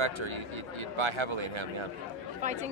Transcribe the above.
You'd buy heavily in him, yeah. Fighting.